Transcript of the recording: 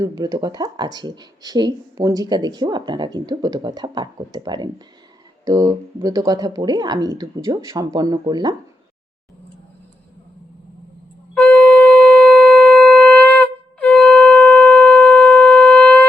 ব্রতকথা আছে, সেই পঞ্জিকা দেখেও আপনারা কিন্তু ব্রতকথা পাঠ করতে পারেন। তো ব্রতকথা পড়ে আমি ইতু পুজো সম্পন্ন করলাম।